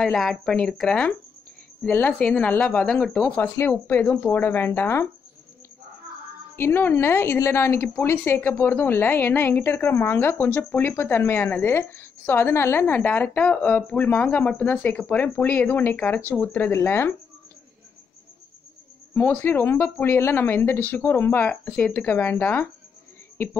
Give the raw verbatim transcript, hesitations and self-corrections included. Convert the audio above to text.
இதில் ஆட் பண்ணியிருக்கிறேன். இதெல்லாம் சேர்ந்து நல்லா வதங்கட்டும். ஃபஸ்ட்லேயே உப்பு எதுவும் போட வேண்டாம். இன்னொன்று, இதில் நான் இன்றைக்கி புளி சேர்க்க போகிறதும் இல்லை. ஏன்னா என்கிட்ட இருக்கிற மாங்காய் கொஞ்சம் புளிப்பு தன்மையானது. ஸோ அதனால நான் டேரெக்டாக புளி மாங்காய் மட்டும்தான் சேர்க்க போகிறேன். புளி எதுவும் இன்றைக்கி கரைச்சி ஊற்றுறதில்ல. மோஸ்ட்லி ரொம்ப புளியெல்லாம் நம்ம எந்த டிஷ்ஷுக்கும் ரொம்ப சேர்த்துக்க வேண்டாம். இப்போ.